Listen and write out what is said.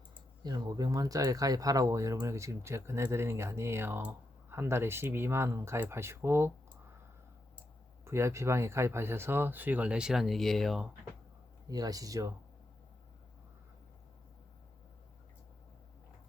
이런 500만짜리 가입하라고 여러분에게 지금 제가 권해드리는 게 아니에요. 한 달에 12만원 가입하시고 VIP방에 가입하셔서 수익을 내시란 얘기예요. 이해가시죠?